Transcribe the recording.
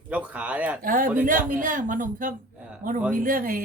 ยกขาเนี่ย เออมีเรื่องมีเรื่องหมอหนุ่มชอบหมอหนุ่มมีเรื่องไอ้